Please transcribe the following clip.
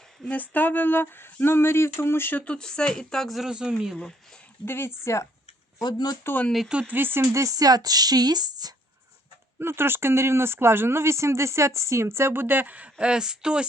Не ставила номерів, тому що тут все і так зрозуміло. Дивіться, однотонний тут 86, ну, трошки нерівно складено, ну, 87, це буде.